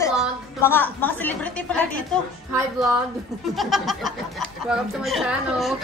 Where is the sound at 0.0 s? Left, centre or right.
Centre.